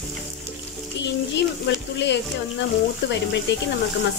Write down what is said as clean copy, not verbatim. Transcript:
ഈ ഇഞ്ചിയും വെളുത്തുള്ളിയൊക്കെ ഒന്ന് മൂത്ത് വരുമ്പോഴത്തേക്ക് നമുക്ക്